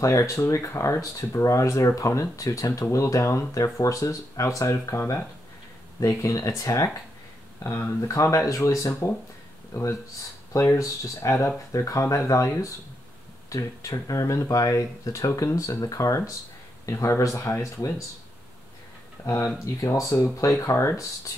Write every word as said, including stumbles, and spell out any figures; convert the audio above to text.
Play artillery cards to barrage their opponent to attempt to whittle down their forces outside of combat. They can attack. Um, the combat is really simple. Players just add up their combat values determined by the tokens and the cards, and whoever is the highest wins. Um, you can also play cards.